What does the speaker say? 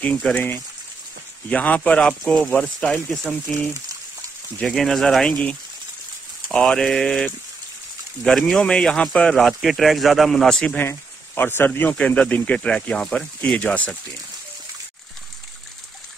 करें। यहाँ पर आपको वर्सटाइल किस्म की जगह नज़र आएंगी और गर्मियों में यहाँ पर रात के ट्रैक ज़्यादा मुनासिब हैं और सर्दियों के अंदर दिन के ट्रैक यहाँ पर किए जा सकते हैं।